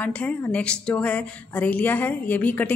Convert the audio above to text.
है। नेक्स्ट जो है अरेलिया है, ये भी कटिंग।